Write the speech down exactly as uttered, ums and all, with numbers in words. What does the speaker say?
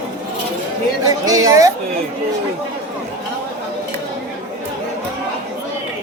এই।